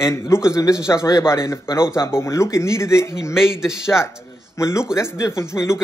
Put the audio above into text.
And Luka's been missing shots from everybody in overtime. But when Luka needed it, he made the shot. When Luka, that's the difference between Luka.